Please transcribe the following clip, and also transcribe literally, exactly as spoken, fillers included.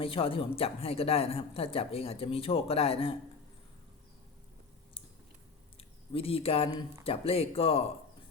ไม่ชอบที่ผมจับให้ก็ได้นะครับ ถ้าจับเองอาจจะมีโชคก็ได้นะฮะ วิธีการจับเลขก็